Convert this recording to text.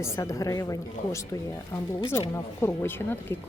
50 гривень коштує блуза, вона вкорочена, такий.